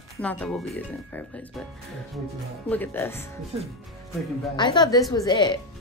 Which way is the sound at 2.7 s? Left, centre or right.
Centre.